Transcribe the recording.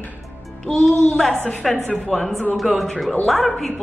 Less offensive ones we'll go through. A lot of people